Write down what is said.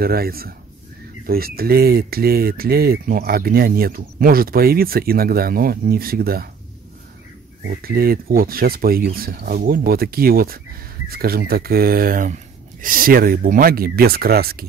Загорается. То есть тлеет, тлеет, тлеет, но огня нету. Может появиться иногда, но не всегда. Вот тлеет. Вот, сейчас появился огонь. Вот такие вот, скажем так, серые бумаги без краски.